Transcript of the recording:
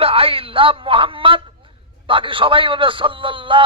I love Muhammad, বাকি সবাই বলবে সাল্লাল্লাহু।